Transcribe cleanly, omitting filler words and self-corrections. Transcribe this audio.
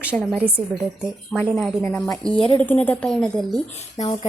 ಕ್ಷಣ ಮರೆಸಿ ಬಿಡುತ್ತೆ. ಮಲೆನಾಡಿನ ನಮ್ಮ ಈ 2 ದಿನದ ಪಯಣದಲ್ಲಿ ನಾವು.